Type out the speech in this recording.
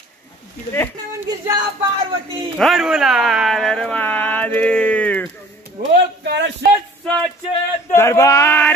गिरजा पार्वती. हर बोला हर महादेव. दरबार.